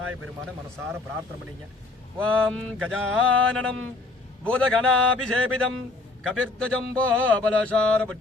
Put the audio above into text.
பெருமான மனசார பிரார்த்தனை பண்ணிங்க. ஓம் கஜானனம் பூதகணாபிசேபிதம் கபிர்த்தஜம்போ பலசார.